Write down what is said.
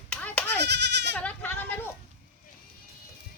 ไปไปจะไปรับทางกันไหมลูก